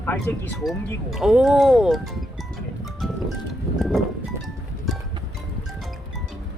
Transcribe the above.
발전기 소음기고. 오.